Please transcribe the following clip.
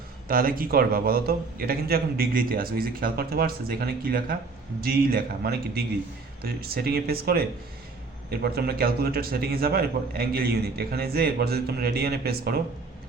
তাহলে কি করবা বলো তো? এটা কিন্তু এখন ডিগ্রিতে আছে, ওই যে খেয়াল করতে পারছে যে এখানে কি লেখা, ডি লেখা, মানে কি ডিগ্রি। তো সেটিংয়ে প্রেস করে এরপর তোমরা ক্যালকুলেটর সেটিংয়ে যাবা, এরপর অ্যাঙ্গেল ইউনিট এখানে যে, এরপর যদি তোমরা রেডিয়ানে প্রেস করো।